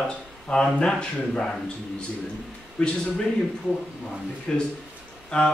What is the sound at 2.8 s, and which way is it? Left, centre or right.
Speech, left.